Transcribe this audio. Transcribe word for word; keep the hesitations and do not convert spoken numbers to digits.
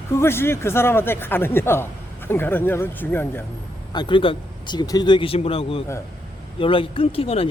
그것이 그 사람한테 가느냐 안 가느냐는 중요한 게 아니에요. 아, 그러니까 지금 제주도에 계신 분하고 예. 연락이 끊기거나.